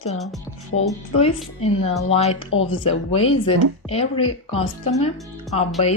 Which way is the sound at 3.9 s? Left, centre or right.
Centre.